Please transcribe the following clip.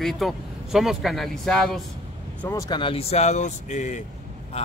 Somos canalizados.